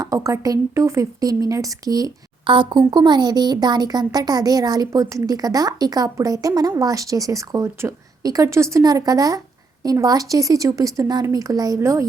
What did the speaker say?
ఒక 10 to 15 మినిట్స్కి ఆ కుంకుమ అనేది దానికంతటా అదే రాలిపోతుంది కదా. ఇక అప్పుడైతే మనం వాష్ చేసేసుకోవచ్చు. ఇక్కడ చూస్తున్నారు కదా, నేను వాష్ చేసి చూపిస్తున్నాను మీకు లైవ్లో.